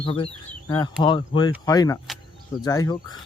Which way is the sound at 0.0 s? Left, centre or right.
Centre.